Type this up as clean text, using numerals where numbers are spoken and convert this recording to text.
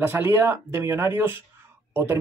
La salida de Millonarios o